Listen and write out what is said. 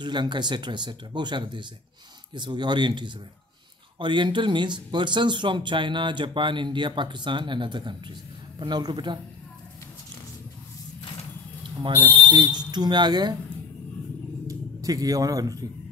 Sri Lanka, etcetera etcetera, बहुत सारा देश है। ये सब हो गया ओरिएंट, ये सब है। Oriental means persons from China, Japan, India, Pakistan and other countries. पढ़ना उल्टो बेटा, हमारे पेज 2 में आ गए, ठीक है। और।